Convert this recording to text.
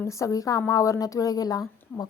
सगळी कामं आवरण्यात वेळ गेला. मग.